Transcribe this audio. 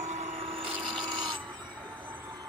(no speech)